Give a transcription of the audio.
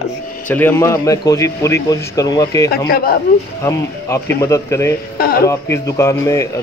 चलिए अम्मा, मैं पूरी कोशिश करूंगा कि हम आपकी मदद करें और आपकी इस दुकान में।